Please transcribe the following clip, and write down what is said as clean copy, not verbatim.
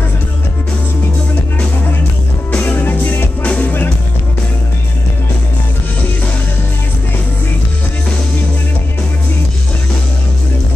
'Cause I know that they watching me during the night, and I know that the feeling I get ain't right, but I gotta keep a feeling the end of the life. They like, these are the last days of me, and they be running me and my team, but I keep it up for the.